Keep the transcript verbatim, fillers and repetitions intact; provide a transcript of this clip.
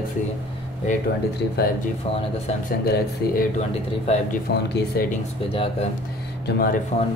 A twenty three five G phone है, तो Samsung Galaxy A twenty three five G phone की settings पे जाकर जो हमारे फ़ोन।